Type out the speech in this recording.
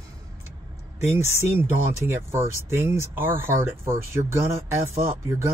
Things seem daunting at first. Things are hard at first. You're gonna F up. You're gonna